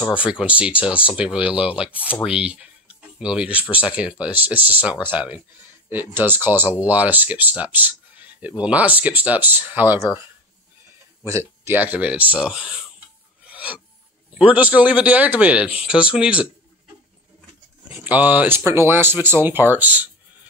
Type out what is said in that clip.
Of our frequency to something really low, like 3 millimeters per second, but it's just not worth having. It does cause a lot of skip steps. It will not skip steps, however, with it deactivated, so we're just going to leave it deactivated, because who needs it? It's printing the last of its own parts.